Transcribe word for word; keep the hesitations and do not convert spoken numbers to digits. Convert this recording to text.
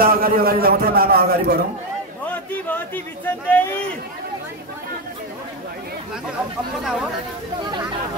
अगाडि अगाडि लाउँछ, मामा अगाडि बढौँ। भवती भवती।